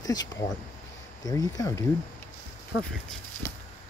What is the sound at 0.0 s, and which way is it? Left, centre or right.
Speech, centre.